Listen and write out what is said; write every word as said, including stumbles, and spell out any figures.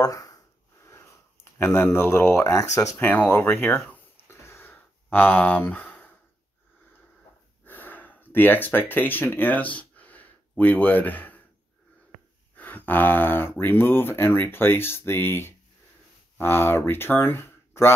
And then the little access panel over here. Um, the expectation is we would uh, remove and replace the uh, return drop.